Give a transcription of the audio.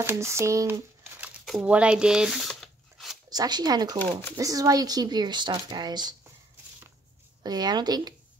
And seeing what I did. It's actually kind of cool. This is why you keep your stuff, guys. Okay, I don't think.